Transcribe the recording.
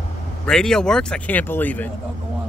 Radio works? I can't believe it. Don't go on.